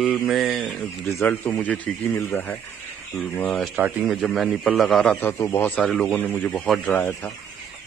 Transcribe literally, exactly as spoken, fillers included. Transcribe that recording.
में रिजल्ट तो मुझे ठीक ही मिल रहा है। स्टार्टिंग में जब मैं निपल लगा रहा था तो बहुत सारे लोगों ने मुझे बहुत डराया था।